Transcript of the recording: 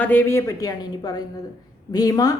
ദേവിയെ പറ്റിയാണ് ഇനി പറയുന്നത്. ഭീമ.